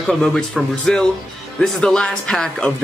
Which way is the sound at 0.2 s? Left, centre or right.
Centre.